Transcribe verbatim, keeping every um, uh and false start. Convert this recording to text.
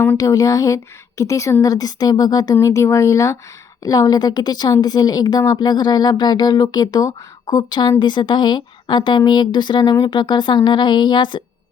लावून ठेवले आहेत. किती सुंदर दिसतंय बघा तुम्ही. दिवाळीला लावले तर किती छान दिसेल. एकदम आपल्या घराला ब्रायडल लुक येतो. खूप छान दिसत आहे. आता मी एक दुसरा नवीन प्रकार सांगणार आहे. याच.